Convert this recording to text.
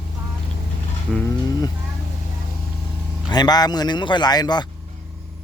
ให้บามือหนึงมันค่อยหลายเห็นบ่